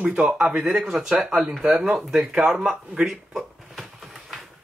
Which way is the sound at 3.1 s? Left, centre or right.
Centre.